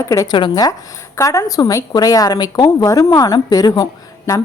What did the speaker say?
கிடைச்சிடுங்க. கடன் சுமை குறைய ஆரம்பிக்கும், வருமானம் பெருகும்.